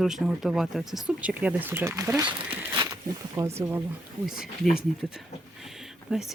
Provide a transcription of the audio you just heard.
Зручно готувати оце супчик. Я десь вже береш, не показувала. Ось різні тут.